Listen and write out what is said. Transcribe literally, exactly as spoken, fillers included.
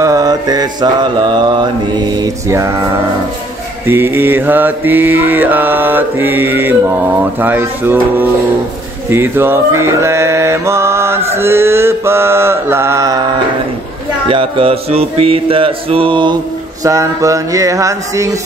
帖撒罗尼迦，第一和第二提摩太书，提多腓肋门斯伯来，雅各书、彼得书，三本约翰信。